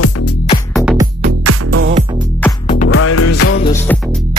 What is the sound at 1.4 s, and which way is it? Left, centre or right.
Music, right.